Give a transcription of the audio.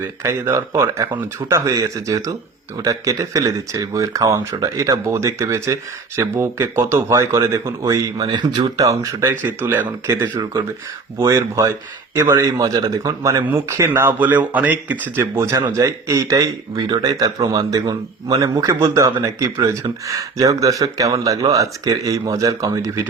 খাইয়ে দেওয়ার পর এখন ঝুটা হয়ে গেছে যেহেতু, ওটা কেটে ফেলে দিচ্ছে ওই বউয়ের খাওয়া অংশটা। এটা বউ দেখতে পেয়েছে, সে বউকে কত ভয় করে দেখুন, ওই মানে ঝুটা অংশটাই সে তুলে এখন খেতে শুরু করবে, বউয়ের ভয়। এবার এই মজাটা দেখুন, মানে মুখে না বলেও অনেক কিছু যে বোঝানো যায়, এইটাই ভিডিওটাই তার প্রমাণ। দেখুন, মানে মুখে বলতে হবে না কি প্রয়োজন। যাই হোক দর্শক, কেমন লাগলো আজকের এই মজার কমেডি ভিডিও?